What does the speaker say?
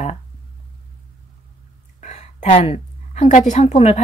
단, 한 가지 상품을